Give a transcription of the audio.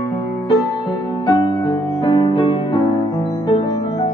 (no speech)